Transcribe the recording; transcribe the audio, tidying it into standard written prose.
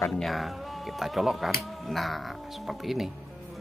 Kita colokkan. Nah, seperti ini.